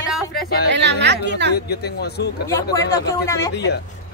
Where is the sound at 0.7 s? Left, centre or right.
Right.